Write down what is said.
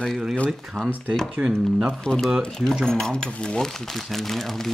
I really can't thank you enough for the huge amount of logs that you sent me. I'll be